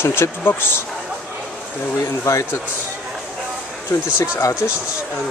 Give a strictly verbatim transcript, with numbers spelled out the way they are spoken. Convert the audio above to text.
And Chips box, where we invited twenty-six artists and.